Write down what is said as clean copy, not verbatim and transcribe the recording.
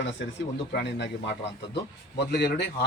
ಸೇರಿಸಿ ಒಂದು ಪ್ರಾಣಿಯನ್ನಾಗಿ ಮಾಡಿರೋಂಥದ್ದು. ಮೊದಲಿಗೆ ನೋಡಿ.